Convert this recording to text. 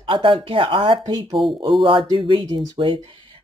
I don't care. I have people who I do readings with.